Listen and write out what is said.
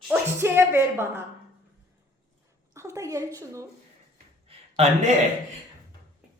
O çiçeğe ver bana. Al da gel şunu. Anne.